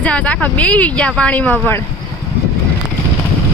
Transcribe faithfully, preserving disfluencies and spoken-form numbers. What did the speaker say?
આખા બેહી ગયા પાણીમાં પણ.